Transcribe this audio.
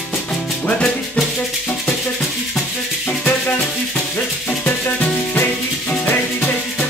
(no speech)